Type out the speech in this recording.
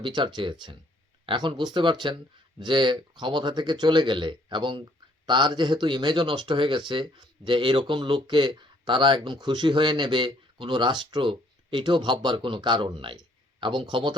বিচার চেয়েছেন। এখন বুঝতে পারছেন যে ক্ষমতা থেকে চলে গেলে এবং তার যেহেতু ইমেজও নষ্ট হয়ে গেছে, যে এরকম লোককে তারা একদম খুশি হয়ে নেবে কোনো রাষ্ট্র, এটাও ভাববার কোনো কারণ নাই। এবং ক্ষমতা।